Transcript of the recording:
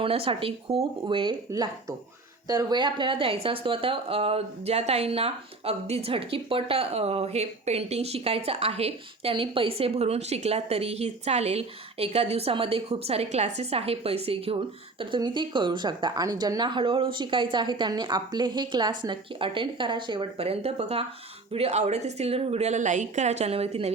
बनवण्यासाठी खूप वेळ लागतो, तर वेळ आपल्याला द्यायचा असतो. आता ज्या ताईंना अगदी झटकीपट हे पेंटिंग शिकायचं आहे त्यांनी पैसे भरून शिकला तरीही चालेल. एका दिवसामध्ये खूप सारे क्लासेस आहे पैसे घेऊन, तर तुम्ही ते करू शकता. आणि ज्यांना हळूहळू शिकायचं आहे त्यांनी आपले हे क्लास नक्की अटेंड करा, शेवटपर्यंत बघा. व्हिडिओ आवडत असतील तर व्हिडिओला लाईक करा, चॅनलवरती नवीन.